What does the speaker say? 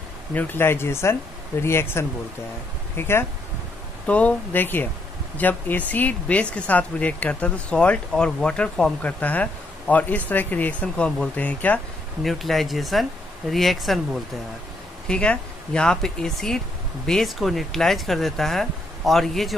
Neutralisation reaction बोलते हैं। ठीक है, तो देखिए जब एसिड बेस के साथ रिएक्ट करता है तो सॉल्ट और वाटर फॉर्म करता है और इस तरह के रिएक्शन को हम बोलते हैं क्या, न्यूट्रलाइजेशन रिएक्शन बोलते हैं। ठीक है, यहाँ पे एसिड बेस को न्यूट्रलाइज कर देता है और ये जो